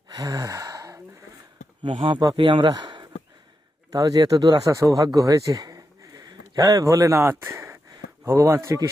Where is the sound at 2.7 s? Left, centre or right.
Right.